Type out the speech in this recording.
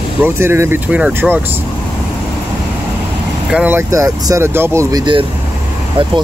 Rotate it in between our trucks. Kind of like that set of doubles we did. I posted.